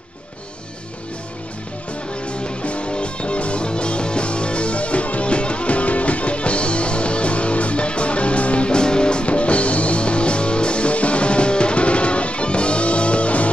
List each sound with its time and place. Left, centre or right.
2.2 s music: left